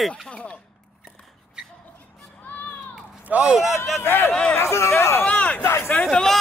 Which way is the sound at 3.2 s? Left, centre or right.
Right.